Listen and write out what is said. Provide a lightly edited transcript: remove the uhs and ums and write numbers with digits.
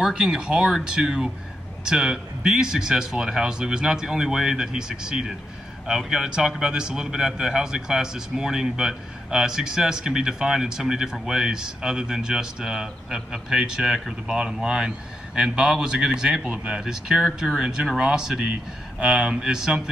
Working hard to be successful at Housley was not the only way that he succeeded. We got to talk about this a little bit at the Housley class this morning, but success can be defined in so many different ways other than just a paycheck or the bottom line. And Bob was a good example of that. His character and generosity is something.